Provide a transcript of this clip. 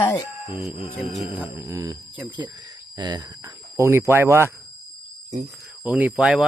เข็มทิศครับ เข็มทิศ เออ องค์นี้ปล่อยบ่ องค์นี้ปล่อยบ่